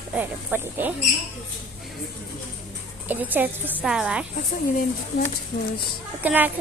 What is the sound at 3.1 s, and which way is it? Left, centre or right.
A woman's voice, centre.